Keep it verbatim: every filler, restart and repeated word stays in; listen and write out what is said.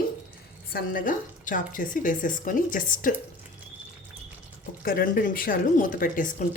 సన్నగా చాప్ చేసి వేసేసుకొని జస్ట్ ఒక్క రెండు నిమిషాలు మూత పెట్టేసుకుంటే.